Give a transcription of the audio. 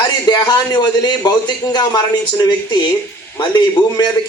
దేహాన్ని వదిలి భౌతికంగా మరణించిన వ్యక్తి మళ్ళీ ఈ భూమి మీదకి.